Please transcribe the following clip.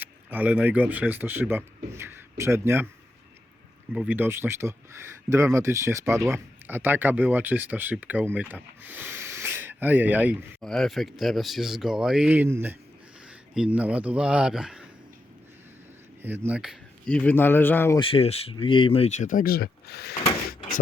Ale najgorsza jest to szyba przednia, bo widoczność to dramatycznie spadła. A taka była czysta szybka umyta. Ajajaj. Efekt teraz jest zgoła inny. Inna ładowara. Jednak i wynależało się jej mycie, także.